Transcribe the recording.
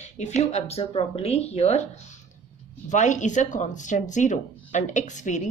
If you observe properly here, y is a constant 0 and x varies.